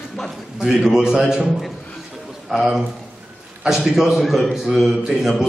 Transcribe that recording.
Dvigubas ačiū. Aš tikiuosi, kad tai nebus.